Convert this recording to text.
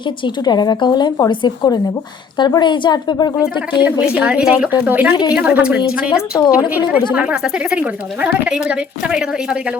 রেখেছি, একটু টেরা বেঁকা হলে আমি পরে সেভ করে নেব। তারপরে এই যে আর্ট পেপারগুলোতে কে দিয়ে রেডি করে নিয়েছিলাম, তো অনেকগুলো করেছিলাম। আস্তে আস্তে এটাকে সেটিং করে দিতে হবে, মানে ধরো এটা এইভাবে যাবে, তারপর এটা ধরো এইভাবে গেল।